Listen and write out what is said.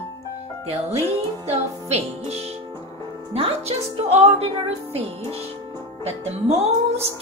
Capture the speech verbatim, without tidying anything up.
There lived a fish, not just the ordinary fish, but the most